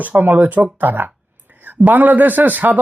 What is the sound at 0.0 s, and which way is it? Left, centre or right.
Speech, right.